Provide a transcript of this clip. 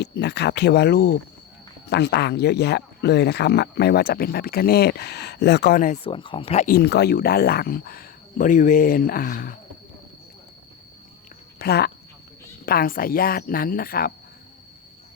นะครับ เทวรูป ต่างๆ เยอะแยะเลยนะครับไม่ว่าจะเป็นพระพิฆเนศแล้วก็ในส่วนของพระอินทร์ก็อยู่ด้านหลัง บริเวณ พระ ปรางสายญาตินั้นนะครับ